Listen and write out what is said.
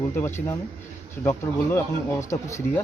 বলতে পারছি না আমি। সে ডক্টর বললো এখন অবস্থা খুব সিরিয়াস।